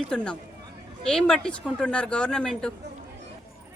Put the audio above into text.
వెళ్తున్నాం. ఏం పట్టించుకుంటున్నారు గవర్నమెంట్?